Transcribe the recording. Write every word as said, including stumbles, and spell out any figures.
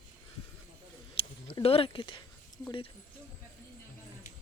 Door ಹಾಕೈತಿ ಗುಡಿದು.